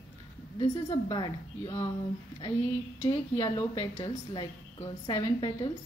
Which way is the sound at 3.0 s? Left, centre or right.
Centre.